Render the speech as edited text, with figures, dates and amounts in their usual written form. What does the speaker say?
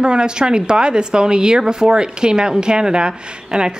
When I was trying to buy this phone a year before it came out in Canada, and I